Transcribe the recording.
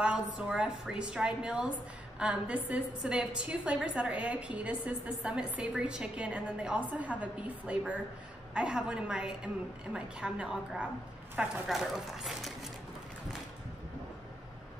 Wild Zora freeze-dried meals. So they have two flavors that are AIP. This is the Summit Savory Chicken, and then they also have a beef flavor. I have one in my cabinet I'll grab. In fact, I'll grab it real fast.